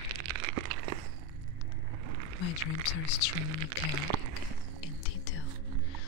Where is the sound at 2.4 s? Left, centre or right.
Left.